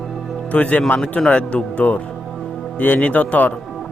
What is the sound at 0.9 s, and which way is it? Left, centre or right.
Speech, centre.